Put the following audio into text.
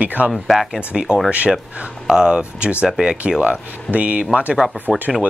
Become back into the ownership of Giuseppe Aquila. The Montegrappa Fortuna